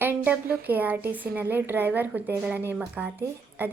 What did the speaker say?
NWKRTCನಲ್ಲಿ driver ಹುದ್ದೆಗಳ ನೇಮಕಾತಿ.